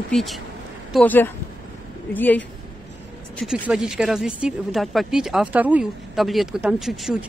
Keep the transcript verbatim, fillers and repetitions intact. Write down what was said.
Купить тоже ей чуть-чуть с водичкой развести, дать попить, а вторую таблетку там чуть-чуть.